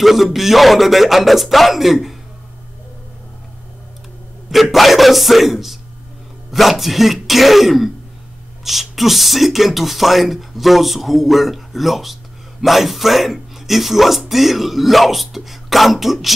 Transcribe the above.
was beyond their understanding. The Bible says that he came to seek and to find those who were lost. My friend, if you are still lost, come to